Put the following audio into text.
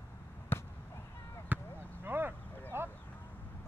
Serve. Up.